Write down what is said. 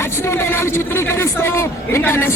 Accident అయిన చిత్రీకరిస్తాము. ఇంకా.